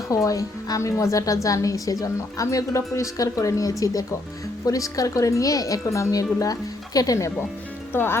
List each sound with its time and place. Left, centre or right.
0.3 s a woman's voice: left
7.9 s speech: left